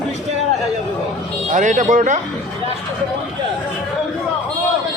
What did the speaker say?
আর এটা বড়টা?